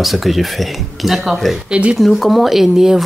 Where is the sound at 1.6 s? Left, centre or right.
Centre.